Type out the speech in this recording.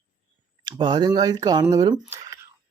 അപ്പോൾ ആദ്യമായി കാണുന്നവരും